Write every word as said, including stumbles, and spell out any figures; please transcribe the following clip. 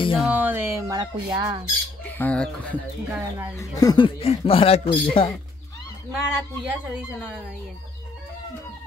No, de maracuyá. Maracuyá. Granadilla. Maracuyá. Maracuyá se dice, no granadilla.